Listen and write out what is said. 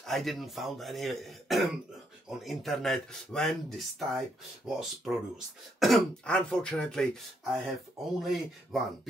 I didn't found any on internet when this type was produced. Unfortunately, I have only one.